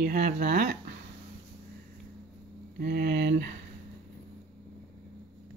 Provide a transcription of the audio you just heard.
You have that. And